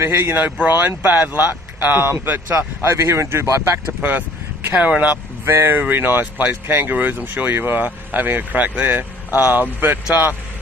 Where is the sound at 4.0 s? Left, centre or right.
Right.